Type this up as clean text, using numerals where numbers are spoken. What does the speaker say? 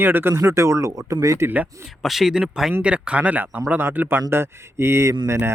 എടുക്കുന്നിട്ടേ ഉള്ളൂ, ഒട്ടും വെയിറ്റ് ഇല്ല. പക്ഷേ ഇതിന് ഭയങ്കര കനലാണ്. നമ്മുടെ നാട്ടിൽ പണ്ട് ഈ പിന്നെ